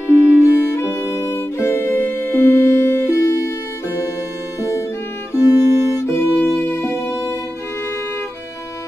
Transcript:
(no speech)